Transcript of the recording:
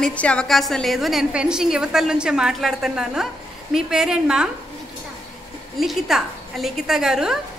ఇచ్చే అవకాశం లేదు. నేను ఫెన్సింగ్ యువతల నుంచే మాట్లాడుతున్నాను. మీ పేరేంటి మ్యామ్? లిఖిత. లిఖిత గారు.